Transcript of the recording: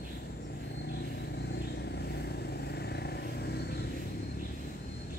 (no speech)